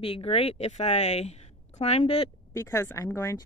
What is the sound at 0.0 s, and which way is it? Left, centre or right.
Speech, left.